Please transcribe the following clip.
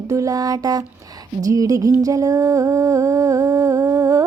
ముద్దులాట. జీడి గింజలో.